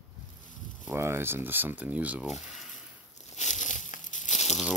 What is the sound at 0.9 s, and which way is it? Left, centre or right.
Speech, right.